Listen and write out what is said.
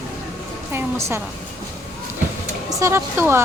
Kaya masarap. Masarap to ah.